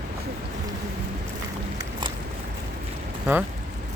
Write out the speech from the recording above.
А?